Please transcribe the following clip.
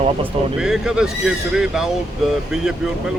ವಾಪಸ್ ತಗೊಂಡಿದ್ದೀವಿ. ಬೇಕಾದಷ್ಟು ಕೇಸ್ ರೀ. ನಾವು ಬಿಜೆಪಿ ಅವ್ರ ಮೇಲೆ.